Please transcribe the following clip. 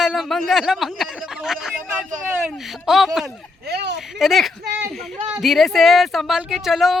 मंगल मंगल. ओ, ये देख, धीरे से संभाल के चलो.